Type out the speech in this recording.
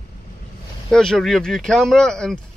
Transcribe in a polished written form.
There's your rear view camera and